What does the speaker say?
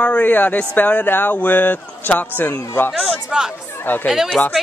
They spelled it out with chalks and rocks. No, it's rocks. Okay, and then we rocks.